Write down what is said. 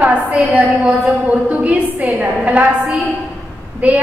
Sailor, he was a Portuguese sailor. Khalasi, they